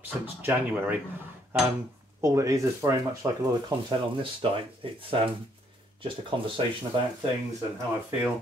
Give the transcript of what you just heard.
Since January. All it is is very much like a lot of content on this site. It's just a conversation about things and how I feel.